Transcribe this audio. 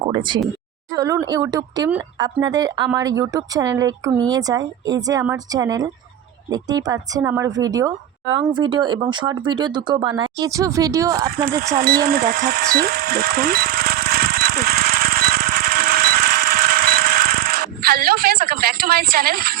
করেছি। চলুন YouTube team আপনাদের আমার ইউটিউব চ্যানেলে একটু নিয়ে যায়। এই যে আমার চ্যানেল দেখতেই পাচ্ছেন, আমার video, long video এবং শর্ট ভিডিও দুটো বানাই। কিছু ভিডিও আপনাদের চালিয়ে আমি দেখাচ্ছি, দেখুন। Hello friends, welcome back to my channel.